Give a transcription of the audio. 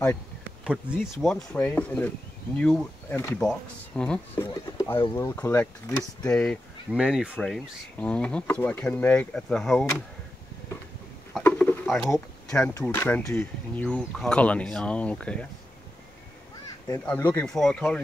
I put this one frame in a new empty box. So I will collect this day many frames. So I can make at the home, I hope, 10 to 20 new colonies. Colony, oh, okay. Yes. And I'm looking for a colony.